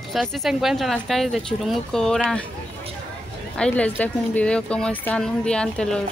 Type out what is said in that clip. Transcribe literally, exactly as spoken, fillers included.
Pues así se encuentran las calles de Churumuco ahora. Ahí les dejo un video cómo están un día antes los